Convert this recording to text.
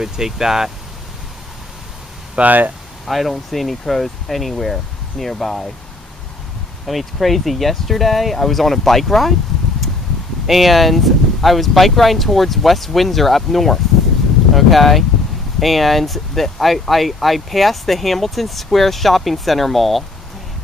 Would take that. But I don't see any crows anywhere nearby. I mean, it's crazy. Yesterday, I was on a bike ride, and I was bike riding towards West Windsor up north, okay? And I passed the Hamilton Square Shopping Center Mall,